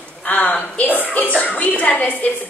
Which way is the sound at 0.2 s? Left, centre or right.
Left.